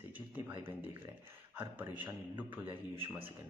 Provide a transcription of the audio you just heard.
जितने भाई बहन देख रहे हैं, हर परेशानी लुप्त हो जाएगी यीशु मसीह के।